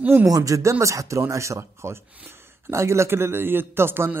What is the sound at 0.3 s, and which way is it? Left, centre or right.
Speech, right.